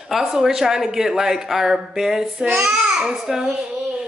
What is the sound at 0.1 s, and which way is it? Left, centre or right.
Speech, centre.